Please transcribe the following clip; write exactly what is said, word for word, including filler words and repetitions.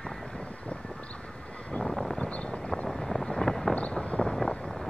(no speech)